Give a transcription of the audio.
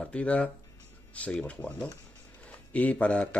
Partida, seguimos jugando. Y para